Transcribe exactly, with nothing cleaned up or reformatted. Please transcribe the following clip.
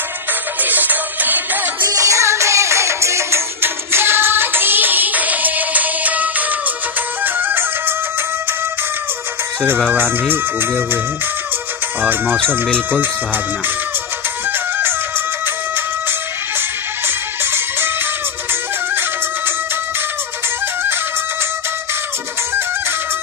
सूर्य भगवान भी उगे हुए हैं और मौसम बिल्कुल सुहावना है।